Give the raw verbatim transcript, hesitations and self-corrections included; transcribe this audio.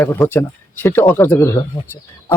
Record হচ্ছে না, সেটা অকার্যকরী হয়ে পড়ছে।